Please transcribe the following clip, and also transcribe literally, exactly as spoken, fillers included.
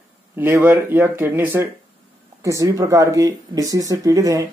Liver या kidney से किसी भी प्रकार की डिसीज से पीड़ित हैं।